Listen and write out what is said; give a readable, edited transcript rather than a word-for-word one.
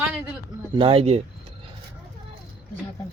नाही देत.